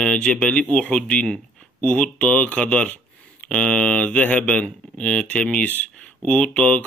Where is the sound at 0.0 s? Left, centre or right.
Left.